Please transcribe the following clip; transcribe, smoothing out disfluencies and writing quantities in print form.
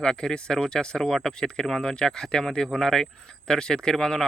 अखेरीस सर्वच्या सर्व वाटप शेतकरी बांधवांच्या खात्यामध्ये होणार आहे. तर शेतकरी बांधवांना.